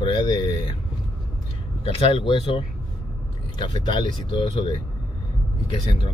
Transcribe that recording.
Por allá de Calzada del Hueso, Cafetales y todo eso y que Centro.